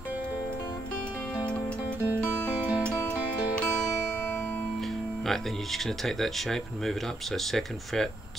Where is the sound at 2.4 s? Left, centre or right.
Centre.